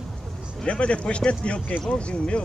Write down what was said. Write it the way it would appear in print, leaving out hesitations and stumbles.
Lembra depois que é teu, porque é igualzinho o meu.